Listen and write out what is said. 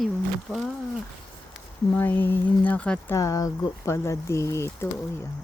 Yun pa. May nakatago pala dito. O yan.